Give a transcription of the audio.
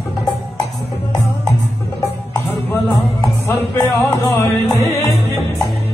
हर बला सर पे आ जाए लेकिन।